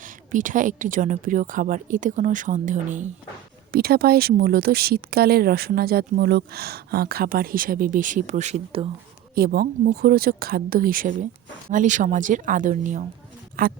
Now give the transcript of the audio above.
পিঠা একটি জনপ্রিয় খাবার, এতে কোনো সন্দেহ নেই। পিঠা পায়েস মূলত শীতকালের রসনাজাতমূলক খাবার হিসাবে বেশি প্রসিদ্ধ এবং মুখরোচক খাদ্য হিসেবে বাঙালি সমাজের আদরণীয়।